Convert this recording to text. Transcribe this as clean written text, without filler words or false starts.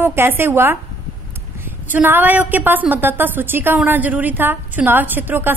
वो कैसे हुआ? चुनाव आयोग के पास मतदाता सूची का होना जरूरी था, चुनाव क्षेत्रों का।